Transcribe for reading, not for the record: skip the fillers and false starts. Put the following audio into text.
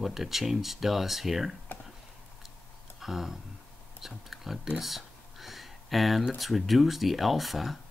What the change does here. Something like this. And let's reduce the alpha.